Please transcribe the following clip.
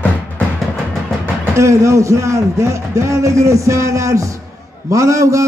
Evet davulcular, değerli güreşseverler, Manavgat.